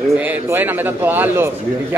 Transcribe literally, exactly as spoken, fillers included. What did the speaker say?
ε, το ένα μετά το άλλο. Για